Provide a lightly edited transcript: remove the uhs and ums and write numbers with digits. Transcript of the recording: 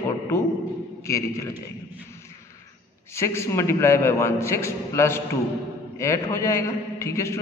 और 2 कैरी चला जाएगा। 6 multiply by 1 6 plus 2 8 हो जाएगा, ठीक है।